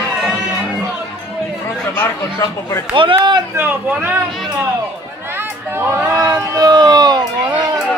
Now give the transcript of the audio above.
Pronto Marco, troppo Buon anno, buon anno! Buon anno, buon anno!